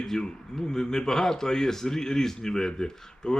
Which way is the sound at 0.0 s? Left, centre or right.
Centre.